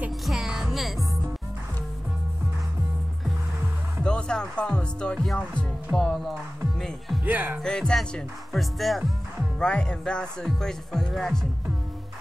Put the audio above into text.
A chemist. Those having problems with stoichiometry, follow along with me. Yeah. Pay attention. First step, write and balance the equation for the reaction.